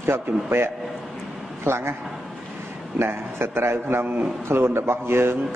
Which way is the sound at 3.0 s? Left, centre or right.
Right.